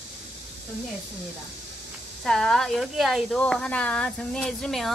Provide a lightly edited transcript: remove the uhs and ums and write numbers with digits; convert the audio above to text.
정리했습니다. 자, 여기 아이도 하나 정리해주면.